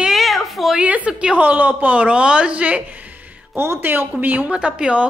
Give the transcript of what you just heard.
E foi isso que rolou por hoje. Ontem eu comi uma tapioca.